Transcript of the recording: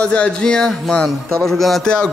Rapaziadinha, mano, tava jogando até agora.